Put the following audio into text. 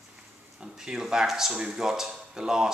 And peel back so we've got the last.